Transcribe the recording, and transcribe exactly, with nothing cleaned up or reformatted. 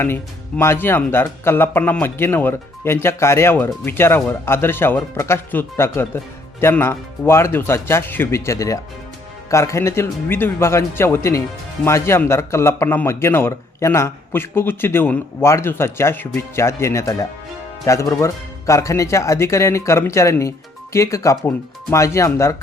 आणि माजी आमदार कल्लाप्पाण्णा मग्गेनवर यांच्या कार्यावर, विचारावर, आदर्शावर प्रकाशझोत टाकत त्यांना वाढदिवसाच्या शुभेच्छा दिल्या. कारखान्यातील विविध विभागांच्या वतीने माजी आमदार कल्लाप्पाण्णा मग्गेनवर यांना पुष्पगुच्छ देऊन वाढदिवसाच्या शुभेच्छा देण्यात आल्या. त्याचबरोबर कारखान्याच्या अधिकारी आणि कर्मचाऱ्यांनी केक कापून माजी आमदार.